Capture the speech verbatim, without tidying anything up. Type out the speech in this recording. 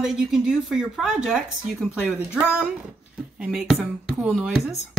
That you can do for your projects, you can play with a drum and make some cool noises.